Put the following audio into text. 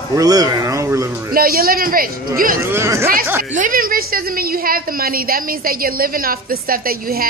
We're living, huh? We're living rich. No, you're living rich. Living rich doesn't mean you have the money. That means that you're living off the stuff that you have.